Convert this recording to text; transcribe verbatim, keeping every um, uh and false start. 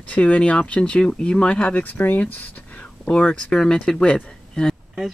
To any options you, you might have experienced or experimented with. And as